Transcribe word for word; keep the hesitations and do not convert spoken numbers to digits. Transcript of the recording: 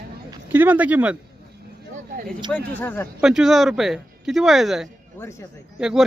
किती म्हणता किंमत? त्याची पंचवीस हजार. पंचवीस हजार रुपये. किती वयाचं आहे? वर्षाचा आहे. एक वर्ष.